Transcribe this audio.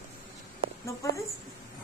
¿No puedes?